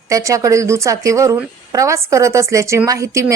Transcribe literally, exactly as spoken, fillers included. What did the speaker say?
त्याच्याकडील दुचाकीवरून प्रवास करत असल्याची माहिती.